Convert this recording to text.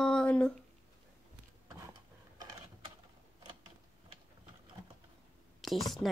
This.